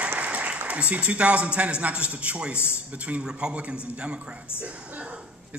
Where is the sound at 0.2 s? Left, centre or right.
Right.